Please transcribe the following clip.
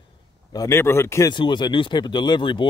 Neighborhood kids who was a newspaper delivery boy.